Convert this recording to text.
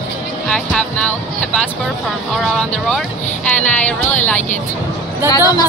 I have now a passport from all around the world and I really like it.